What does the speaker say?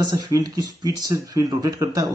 से फील्ड की स्पीड से फील्ड रोटेट करता है।